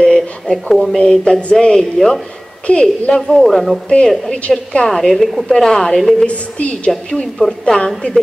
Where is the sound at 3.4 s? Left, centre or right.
Centre.